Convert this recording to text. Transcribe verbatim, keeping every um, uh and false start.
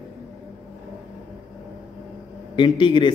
Integration.